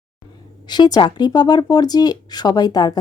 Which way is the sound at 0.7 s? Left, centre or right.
Centre.